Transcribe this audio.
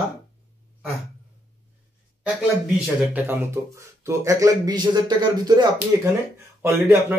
1,20,000 টাকা মতো। তো 1,20,000 টাকার ভিতরে আপনি এখানে অলরেডি আপনার।